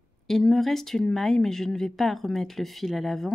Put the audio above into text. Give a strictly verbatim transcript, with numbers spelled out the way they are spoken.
Il me reste une maille, mais je ne vais pas remettre le fil à l'avant.